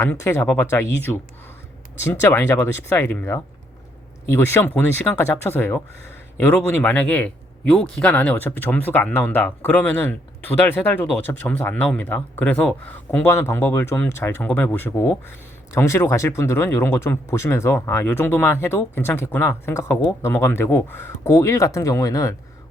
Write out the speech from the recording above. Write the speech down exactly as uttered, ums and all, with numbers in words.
많게 잡아봤자 이 주, 진짜 많이 잡아도 십사 일입니다. 이거 시험 보는 시간까지 합쳐서예요. 여러분이 만약에 요 기간 안에 어차피 점수가 안 나온다 그러면은 두 달, 세 달 줘도 어차피 점수 안 나옵니다. 그래서 공부하는 방법을 좀 잘 점검해 보시고 정시로 가실 분들은 요런 거 좀 보시면서 아, 요 정도만 해도 괜찮겠구나 생각하고 넘어가면 되고, 고일 같은 경우에는